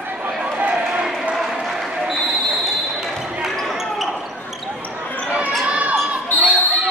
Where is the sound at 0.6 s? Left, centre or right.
Right.